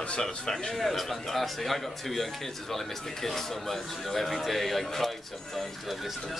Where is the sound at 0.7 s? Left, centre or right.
Centre.